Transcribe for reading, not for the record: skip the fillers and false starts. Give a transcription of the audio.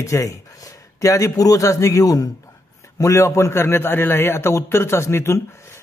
आहे. त्याआधी पूर्वचाचणी घेऊन मूल्यमापन करण्यात आलेलं आहे. आता उत्तर चाचणीतून.